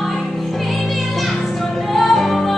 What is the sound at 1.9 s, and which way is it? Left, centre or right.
Music, centre.